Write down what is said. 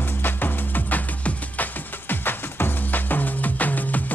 (no speech)